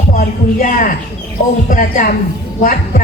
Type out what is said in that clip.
พรคุณย่า องค์ประจำวัด